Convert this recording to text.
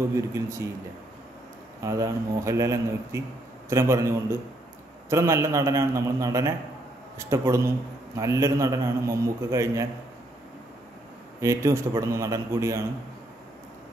ഗോപി ഒരിക്കലും ചെയ്യില്ല. അതാണ് മോഹൻലാൽ എന്ന വ്യക്തി. ഇത്രയും പറഞ്ഞുകൊണ്ട്, ഇത്ര നല്ല നടനാണ്, നമ്മൾ നടനെ ഇഷ്ടപ്പെടുന്നു, നല്ലൊരു നടനാണ്. മമ്മൂക്ക കഴിഞ്ഞാൽ ഏറ്റവും ഇഷ്ടപ്പെടുന്ന നടൻ കൂടിയാണ്.